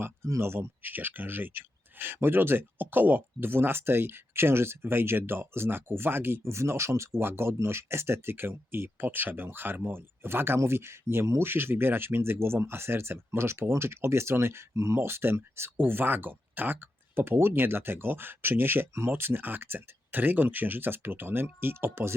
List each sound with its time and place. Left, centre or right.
0.4 s speech: right
14.9 s speech: right